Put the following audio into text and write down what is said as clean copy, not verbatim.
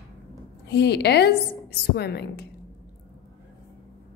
He is swimming.